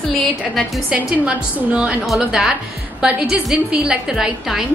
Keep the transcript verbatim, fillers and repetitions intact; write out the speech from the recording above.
Late and that you sent in much sooner and all of that, but it just didn't feel like the right time.